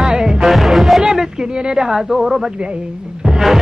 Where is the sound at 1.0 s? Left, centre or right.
Centre.